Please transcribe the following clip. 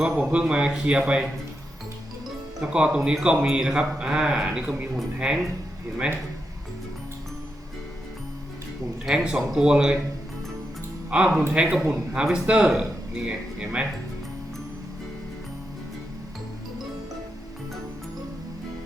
ว่าผมเพิ่งมาเคลียร์ไป แล้วก็ตรงนี้ก็มีนะครับ นี่ก็มีหุ่นแท้ง เห็นไหม หุ่นแท้ง2ตัวเลย หุ่นแท้งกับหุ่น Harvester นี่ไง เห็นไหม